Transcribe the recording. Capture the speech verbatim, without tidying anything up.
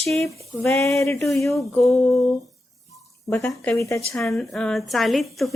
Sheep, where do you go? बघा, कविता छान अ, चालीत तुम्ही.